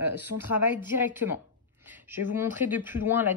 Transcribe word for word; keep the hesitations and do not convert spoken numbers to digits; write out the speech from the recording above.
son travail directement. Je vais vous montrer de plus loin la